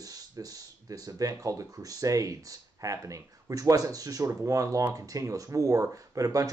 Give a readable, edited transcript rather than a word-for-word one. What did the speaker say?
this event called the Crusades happening, which wasn't just sort of one long continuous war, but a bunch